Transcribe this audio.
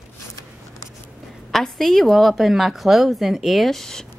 I see you all up in my clothes and ish.